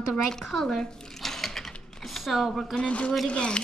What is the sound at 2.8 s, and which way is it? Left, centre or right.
Speech, left.